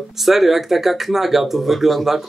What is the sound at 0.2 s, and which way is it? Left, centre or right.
A man's voice, centre.